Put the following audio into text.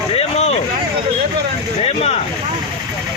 జయమ్మా.